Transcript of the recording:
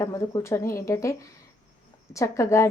ముందు కూర్చొని ఏంటంటే చక్కగా.